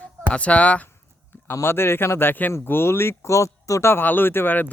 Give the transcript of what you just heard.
আচ্ছা, আমাদের এখানে দেখেন গলি কতটা ভালো হইতে পারে।